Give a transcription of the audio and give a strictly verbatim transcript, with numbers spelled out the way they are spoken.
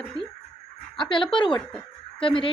आपल्याला परवडतं कमी रेट.